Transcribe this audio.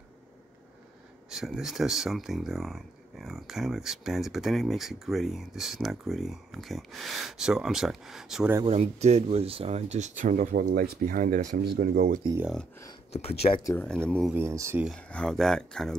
So this does something though. You know, it kind of expands it, but then it makes it gritty. This is not gritty. Okay. So I'm sorry. So what I did was I just turned off all the lights behind it. So I'm just going to go with the projector and the movie and see how that kind of